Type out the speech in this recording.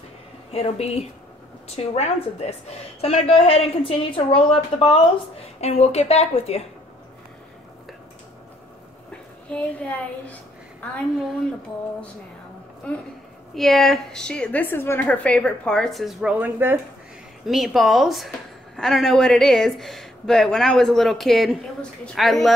It'll be 2 rounds of this. So I'm going to go ahead and continue to roll up the balls, and we'll get back with you. Hey guys, I'm rolling the balls now. Yeah, this is one of her favorite parts, is rolling the meatballs. I don't know what it is, but when I was a little kid, I